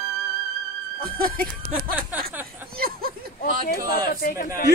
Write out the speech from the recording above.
Okay, photo taken.